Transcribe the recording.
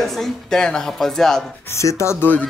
Essa é interna, rapaziada. Cê tá doido.